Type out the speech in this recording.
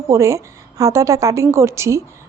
পরে হাতাটা কাটিং করছি।